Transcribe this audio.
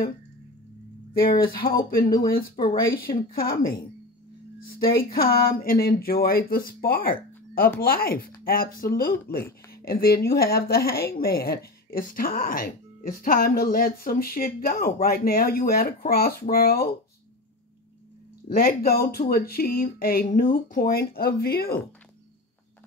There is hope and new inspiration coming. Stay calm and enjoy the spark of life. Absolutely. And then you have the Hangman. It's time. It's time to let some shit go. Right now, you at a crossroads. Let go to achieve a new point of view.